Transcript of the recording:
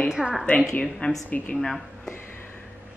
Thank you. I'm speaking now.